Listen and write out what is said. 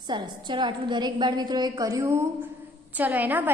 સરસ. ચલો, આટલું દરેક બાળ મિત્રોએ કર્યું. ચલો, એના.